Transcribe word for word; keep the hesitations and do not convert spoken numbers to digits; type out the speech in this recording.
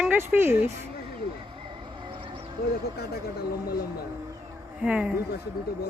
পাঙ্গাস ফিশ। ওই দেখো, কাটা কাটা, লম্বা লম্বা। হ্যাঁ। দুই পাশে দুটো বড়।